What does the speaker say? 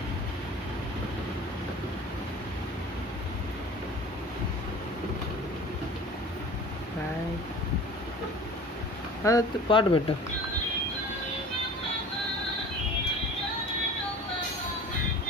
Bye. పాట పెట్టు.